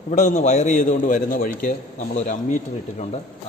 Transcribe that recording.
ഇവിടെ നിന്ന് വയർ ചെയ്തുകൊണ്ട് വരുന്ന വഴിക്ക് നമ്മളൊരു അമ്മീറ്റർ ഇട്ടിട്ടുണ്ട്.